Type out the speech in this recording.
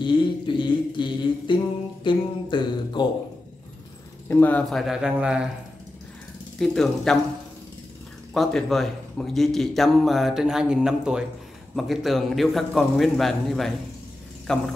Ý chủy chỉ tinh kim từ cổ. Nhưng mà phải nói rằng là cái tượng Chăm quá tuyệt vời, một di chỉ Chăm mà trên 2.000 năm tuổi mà cái tượng điêu khắc còn nguyên vẹn như vậy, cả một.